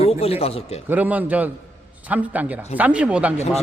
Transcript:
요거까지 5개. 그러면 저 30단계라. 35단계.